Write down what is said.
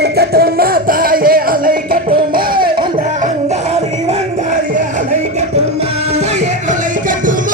கட்டுமா தாயே அலை கட்டுமா, அந்த அங்காளி வங்காளிய அலை கட்டுமா. தாயே அலை கட்டுமா.